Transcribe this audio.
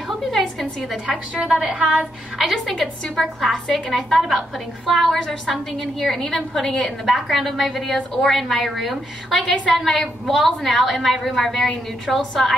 I hope you guys can see the texture that it has. I just think it's super classic, and I thought about putting flowers or something in here and even putting it in the background of my videos or in my room. Like I said, my walls now in my room are very neutral, so I